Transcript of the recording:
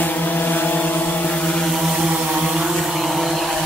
(no speech)